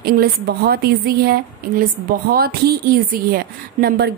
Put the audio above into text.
English बहुत easy है, English बहुत ही इजी है। नंबर।